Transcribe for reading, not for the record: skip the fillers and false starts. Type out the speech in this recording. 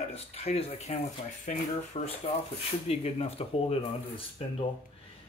As tight as I can with my finger first off, which should be good enough to hold it onto the spindle.